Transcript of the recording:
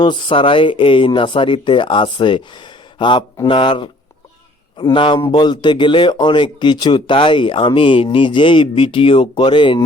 চারাই এই নার্সারিতে আছে। আপনার নাম বলতে গেলে অনেক কিছু, তাই আমি নিজেই ভিডিও করে।